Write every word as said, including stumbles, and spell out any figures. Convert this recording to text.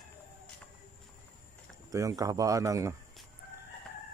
Ito yung kahabaan ng